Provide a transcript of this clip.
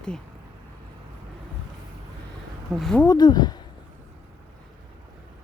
В воду.